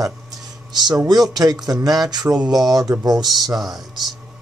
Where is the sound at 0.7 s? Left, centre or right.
Right.